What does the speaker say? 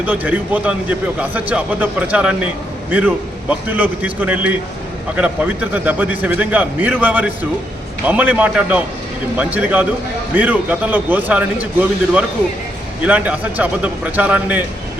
ఏదో జరిగిపోతుందని చెప్పి ఒక అసత్య అబద్ధ ప్రచారాన్ని మీరు భక్తుల్లోకి తీసుకుని వెళ్ళి అక్కడ పవిత్రత దెబ్బతీసే విధంగా మీరు వ్యవహరిస్తూ మమ్మల్ని మాట్లాడడం ఇది మంచిది కాదు. మీరు గతంలో గోశాల నుంచి గోవిందుడి వరకు ఇలాంటి అసత్య అబద్ధపు ప్రచారాన్నే.